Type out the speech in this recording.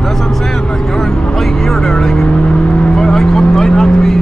That's what I'm saying. Like, you're in high gear there. Like, if I couldn't, I'd have to be.